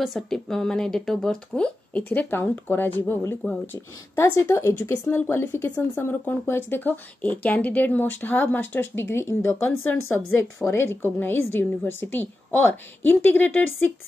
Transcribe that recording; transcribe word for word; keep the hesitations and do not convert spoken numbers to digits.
ମାନେ date of ବର୍ଥକୁ ହିଁ ଏଥିରେ କାଉଣ୍ଟ କରାଯିବ ବୋଲି କୁହାହେଉଛି। ତା ସହିତ ଏଜୁକେସନାଲ କ୍ୱାଲିଫିକେସନ୍ସ ଆମର କ'ଣ କୁହାଯାଇଛି ଦେଖ। A candidate must have masters degree in the concerned subject from a recognized university or integrated six.